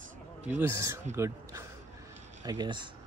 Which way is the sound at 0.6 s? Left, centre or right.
Centre.